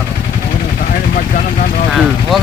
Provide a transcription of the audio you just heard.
ఆయన మధ్యాహ్నం కానీ రాదు.